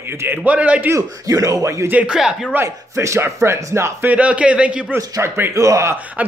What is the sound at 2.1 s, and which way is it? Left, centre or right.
Speech, centre.